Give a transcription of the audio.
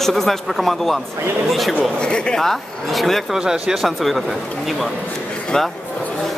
Що ти знаєш про команду Ланс? Ничего. А? Ну, як ти вважаєш, є шанси виграти? Нема. Да?